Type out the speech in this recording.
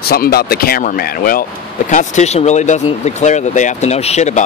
Something about the cameraman. Well, the Constitution really doesn't declare that they have to know shit about.